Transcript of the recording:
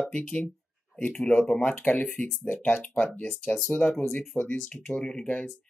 Picking, it will automatically fix the touchpad gesture. So that was it for this tutorial, guys.